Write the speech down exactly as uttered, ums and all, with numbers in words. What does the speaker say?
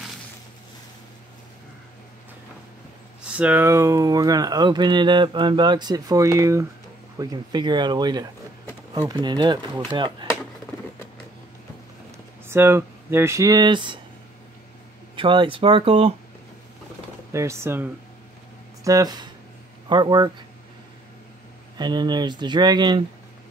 So we're gonna open it up, unbox it for you. If we can figure out a way to open it up without. So there she is, Twilight Sparkle. There's some stuff, artwork, and then there's the dragon.